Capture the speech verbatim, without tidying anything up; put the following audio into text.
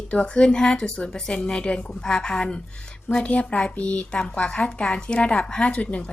ตัวขึ้น ห้าจุดศูนย์เปอร์เซ็นต์ ในเดือนกุมภาพันธ์ เมื่อเทียบรายปี ต่ำกว่าคาดการณ์ที่ระดับ ห้าจุดหนึ่ง